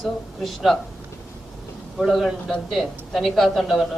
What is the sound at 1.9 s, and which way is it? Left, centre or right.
A man's voice, centre.